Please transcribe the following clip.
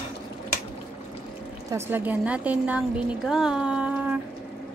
Tapos lagyan natin ng vinegar.